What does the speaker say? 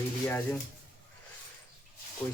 લઈએ આજે. કોઈ.